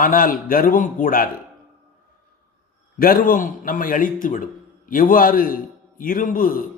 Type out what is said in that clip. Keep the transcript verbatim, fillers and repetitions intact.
ஆனால் கர்வம் கூடாது. கர்வம் நம்மை அழித்துவிடும். எவ்வாறு இரும்பு